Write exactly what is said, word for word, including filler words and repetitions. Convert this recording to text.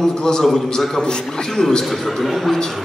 В глаза будем закапывать метиловый спирт, а другому этиловый.